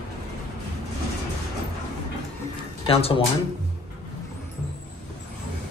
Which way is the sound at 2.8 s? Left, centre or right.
Centre.